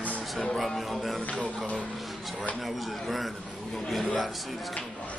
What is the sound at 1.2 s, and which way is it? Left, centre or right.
Speech, left.